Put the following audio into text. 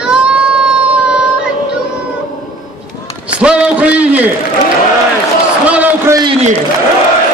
Слава Україні! Слава Україні!